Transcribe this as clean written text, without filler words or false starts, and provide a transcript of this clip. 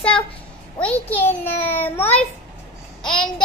So we can morph and.